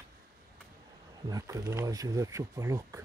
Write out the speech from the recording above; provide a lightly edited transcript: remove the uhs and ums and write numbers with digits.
Neko je dolazio da čupa luk.